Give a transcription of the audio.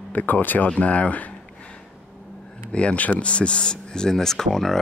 The courtyard now. The entrance is in this corner.